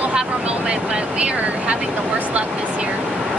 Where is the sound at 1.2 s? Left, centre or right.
Right.